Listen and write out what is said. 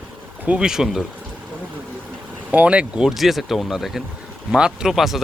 খুবই সুন্দর, অনেক গর্জিয়াস একটা ওড়না দেখেন, মাত্র 5000।